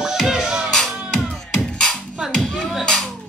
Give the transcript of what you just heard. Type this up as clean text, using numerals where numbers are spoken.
Van Given.